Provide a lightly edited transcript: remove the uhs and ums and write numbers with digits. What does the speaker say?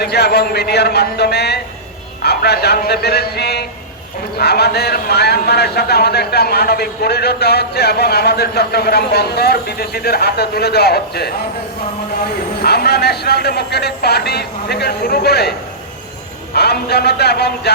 এবং মিডিয়ার মাধ্যমে আমরা জানতে পেরেছি, আমাদের মায়ানমারের সাথে আমাদের একটা মানবিক করিডোর দেওয়া হচ্ছে এবং আমাদের চট্টগ্রাম বন্দর বিদেশিদের হাতে তুলে দেওয়া হচ্ছে। আমরা national Democratic party থেকে শুরু করে আম জনতা এবং